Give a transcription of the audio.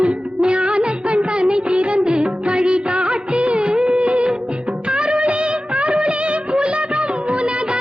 ஞான கண் தன்னை திறந்து வழிகாட்டு. அருளே அருளே உலகம் உனதல்லவோ.